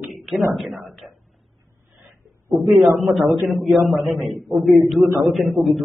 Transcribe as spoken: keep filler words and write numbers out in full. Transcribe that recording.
කෙනා කෙනාට. ඔබේ අම්මා තව කෙනෙකුගේ අම්මා නෙමෙයි. ඔබේ දුව තව කෙනෙකුගේ.